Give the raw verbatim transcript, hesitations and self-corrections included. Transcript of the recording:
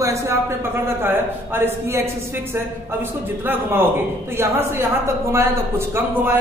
ऐसे आपने पकड़ रखा है और इसकी एक्सिस फिक्स है। अब इसको जितना घुमाओगे तो यहां से यहां तक घुमाया तो कुछ कम घुमाया।